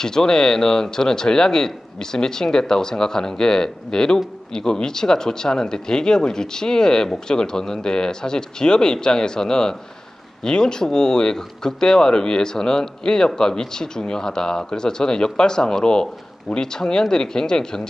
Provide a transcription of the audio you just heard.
기존에는 저는 전략이 미스매칭 됐다고 생각하는 게 내륙 이거 위치가 좋지 않은데 대기업을 유치에 목적을 뒀는데 사실 기업의 입장에서는 이윤 추구의 극대화를 위해서는 인력과 위치 중요하다. 그래서 저는 역발상으로 우리 청년들이 굉장히 경쟁